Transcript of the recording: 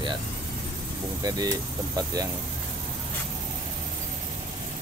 Lihat, Bung teh di tempat yang.